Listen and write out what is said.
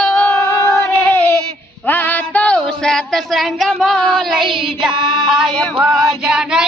રે, વાતો સત્સંગમાં લઈ જાય ભજન.